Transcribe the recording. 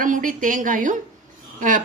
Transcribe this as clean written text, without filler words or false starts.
முடி தேங்காயும்.